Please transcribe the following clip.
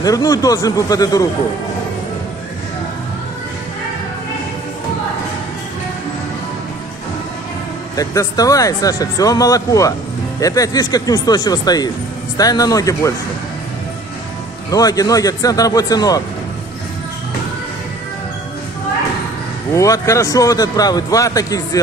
Нырнуть должен был под эту руку. Так доставай, Саша, все молоко. И опять видишь, как неустойчиво стоишь. Стань на ноги больше. Ноги, ноги, акцент на работе ног. Вот, хорошо, вот этот правый. Два таких сделал.